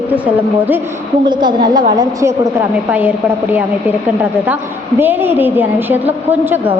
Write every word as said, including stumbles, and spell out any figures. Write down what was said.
செல்லும்போது உங்களுக்கு அது நல்ல வளர்ச்சியை கொடுக்குற அமைப்பாக ஏற்படக்கூடிய அமைப்பு இருக்குன்றது தான். வேலை ரீதியான விஷயத்தில் கொஞ்சம் கவனம்.